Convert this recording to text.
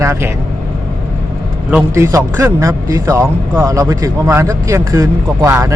นาแผง ลงตี 2:30นะครับตี 2ก็เราไปถึงประมาณสักเที่ยงคืนกว่าๆ